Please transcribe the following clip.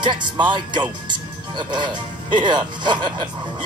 Gets my goat. Here.